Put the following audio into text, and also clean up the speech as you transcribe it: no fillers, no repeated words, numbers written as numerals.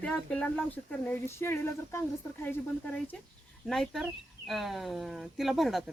त्या पिल्लांना औषध करण्याऐवजी शेळीला जर काँग्रेस तर खायची बंद करायची, नाहीतर तिला भरडा तर.